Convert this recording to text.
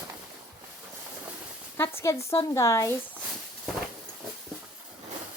Katsukedson, guys.